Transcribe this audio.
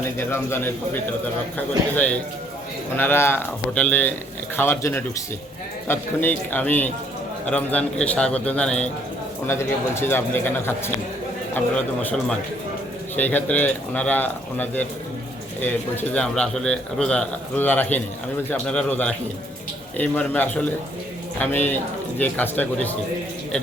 রমজানের পবিত্রতা রক্ষা করতে যাই ওনারা হোটেলে খাওয়ার জন্য ঢুকছে। তাৎক্ষণিক আমি রমজানকে স্বাগত জানিয়ে ওনাদেরকে বলছি যে আপনি কেন খাচ্ছেন, আপনারা তো মুসলমান। সেই ক্ষেত্রে ওনারা ওনাদের বলছে যে আমরা আসলে রোজা রোজা রাখিনি। আমি বলছি আপনারা রোজা রাখিনি। এই মর্মে আসলে আমি যে কাজটা করেছি।